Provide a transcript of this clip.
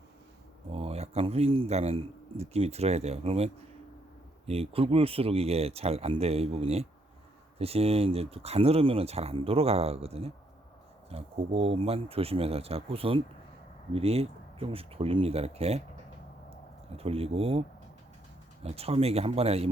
약간 휘인다는 느낌이 들어야 돼요. 그러면 이 굵을수록 이게 잘 안 돼요, 이 부분이. 대신 이제 또 가늘으면은 잘 안 돌아가거든요. 자, 그것만 조심해서, 자, 꽃은 미리 조금씩 돌립니다. 이렇게 돌리고, 처음에 이게 한 번에.